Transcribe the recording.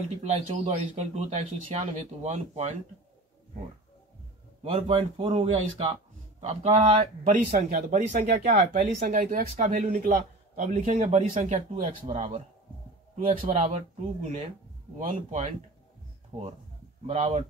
Multiply 14 equal to होता है 196, तो 1.4 हो गया इसका। तो अब कह रहा है बड़ी संख्या, तो बड़ी संख्या क्या है, पहली संख्या तो x का वैल्यू निकला, तो अब लिखेंगे बड़ी संख्या 2x बराबर 2 गुने 1.4 बराबर।